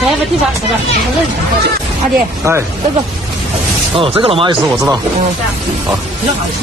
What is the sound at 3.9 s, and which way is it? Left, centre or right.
Speech, right.